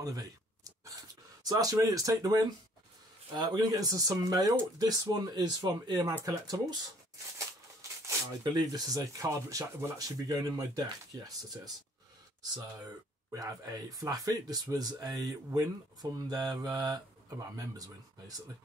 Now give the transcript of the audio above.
On a V. So that's really, it's take the win. We're going to get into some mail. This one is from EML Collectibles. I believe this is a card which will actually be going in my deck. Yes, it is. So we have a Flaaffy. This was a win from their, well, members win, basically.